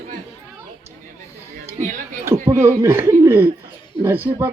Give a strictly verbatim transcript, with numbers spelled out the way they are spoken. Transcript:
ఇప్పుడు మీ- మీ నర్సీపట్నం.